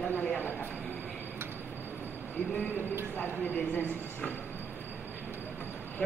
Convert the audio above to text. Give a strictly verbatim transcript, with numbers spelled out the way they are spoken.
Yal na la Yàlla kàttan. Di nuyu le ministre chargé des institutions.